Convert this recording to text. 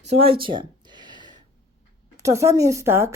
Słuchajcie, czasami jest tak,